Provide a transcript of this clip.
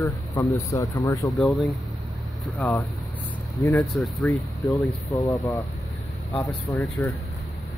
From this commercial building. Units are three buildings full of office furniture.